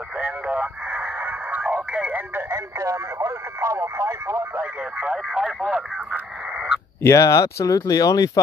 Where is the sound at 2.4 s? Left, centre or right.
Right.